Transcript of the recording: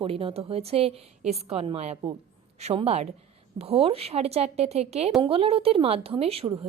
পরিণত হয়েছে ইস্কন মায়াপুর। সোমবার ভোর 4:30 থেকে মঙ্গলারতির মাধ্যমে শুরু।